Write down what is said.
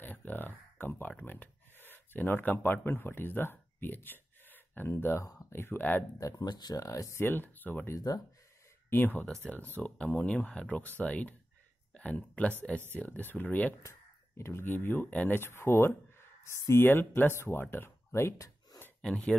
compartment. So anode compartment, what is the pH? And if you add that much HCl, so what is the EMF of the cell? So ammonium hydroxide and plus HCl, this will react, it will give you NH4Cl plus water, right? And here